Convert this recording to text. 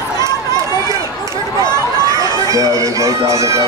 There they go down the.